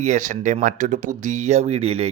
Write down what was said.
ക്രിയേഷന്റെ മറ്റൊരു പുതിയ വീഡിയോയിലേക്ക്.